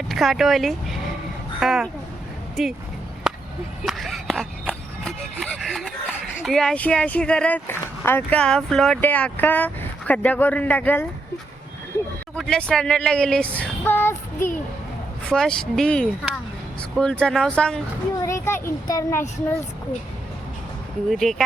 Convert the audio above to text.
खाटवाली हा ती ही अशी अशी करत अख्खा हा प्लॉट आहे, अख्खा खड्डा करून टाकल. कुठल्या स्टँडर्डला गेलीस? First D. First D. हा. स्कूलचं नाव सांग. Eureka international school. Eureka.